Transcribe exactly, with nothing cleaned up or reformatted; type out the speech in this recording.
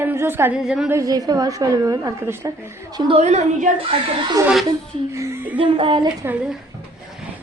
Hoş geldiniz. Yanımda Zeyfe var. Şöyle bir oyun arkadaşlar. Şimdi oyun oynayacağız. Arkadaşım bakın. Demin hayalet nerede?